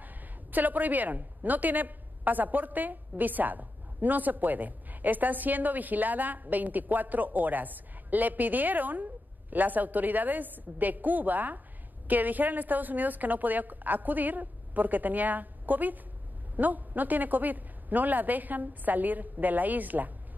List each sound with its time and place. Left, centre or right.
0.0 s a woman's voice: right